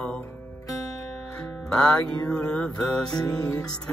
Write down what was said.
My universe each time.